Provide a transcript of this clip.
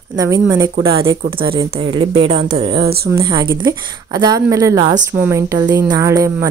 ನವೀನ್ ಮನೆ ಕೂಡ ಅದೇ ಕೊಡ್ತಾರೆ ಅಂತ ಹೇಳಿ ಬೇಡ ಅಂತ ಸುಮ್ಮನೆ ಆಗಿದ್ವಿ. ಅದಾದಮೇಲೆ ಲಾಸ್ಟ್ ಮೂಮೆಂಟಲ್ಲಿ ನಾಳೆ.